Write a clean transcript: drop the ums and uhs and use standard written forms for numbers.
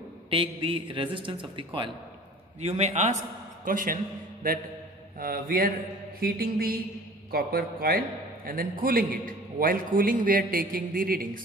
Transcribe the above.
take the resistance of the coil. You may ask question that we are heating the copper coil and then cooling it. While cooling, we are taking the readings.